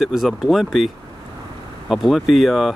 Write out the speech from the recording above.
It was a Blimpie. A Blimpie